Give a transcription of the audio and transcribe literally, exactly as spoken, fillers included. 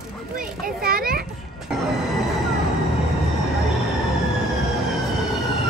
Wait, is that it?